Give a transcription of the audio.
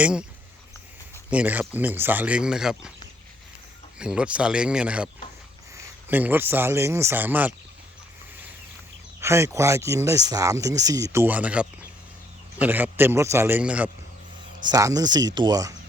ง นี่นะครับหนึ่งซาเล้งนะครับ หนึ่งรถซาเล้งเนี่ยนะครับ หนึ่งรถซาเล้งสามารถ ให้ควายกินได้3 ถึง 4ตัวนะครับ นี่นะครับ เต็มรถซาเล้งนะครับ3 ถึง 4ตัว